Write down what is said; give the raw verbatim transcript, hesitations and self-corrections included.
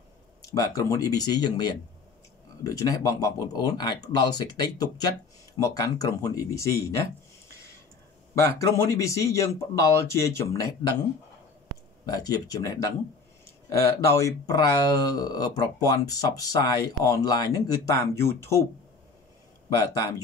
បាទក្រុមហ៊ុន E B C យើងមានដូច្នេះបងបងប្អូនប្អូនអាចផ្ដល់សេចក្តីទុកចិត្តមកកាន់ក្រុមហ៊ុន E B C ណាបាទក្រុមហ៊ុន E B C យើងផ្ដល់ជាចំណេះដឹងបាទជាចំណេះដឹងដោយប្រើប្រព័ន្ធផ្សព្វផ្សាយអនឡាញហ្នឹងគឺតាម YouTube បាទតាម។